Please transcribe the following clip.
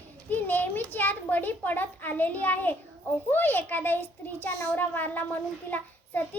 ती नेहमीच यात बळी पडत आलेली आहे. अहो, एखाद्या स्त्रीचा नवरा वारला म्हणून तिला सती.